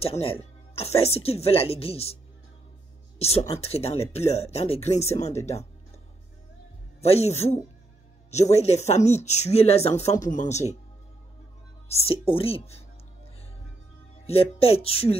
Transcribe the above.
L'Éternel, à faire ce qu'ils veulent à l'église. Ils sont entrés dans les pleurs, dans des grincements de dents. Voyez-vous, je voyais des familles tuer leurs enfants pour manger. C'est horrible. Les pères tuent.